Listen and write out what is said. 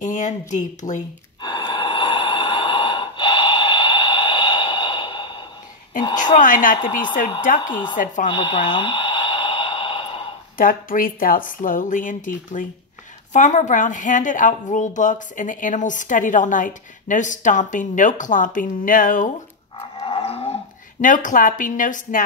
and deeply. And try not to be so ducky, said Farmer Brown. Duck breathed out slowly and deeply. Farmer Brown handed out rule books, and the animals studied all night. No stomping, no clomping, no clapping, no snapping.